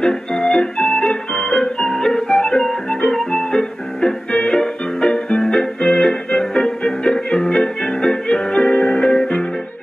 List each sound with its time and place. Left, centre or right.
0.0 s organ: centre
3.3 s music: centre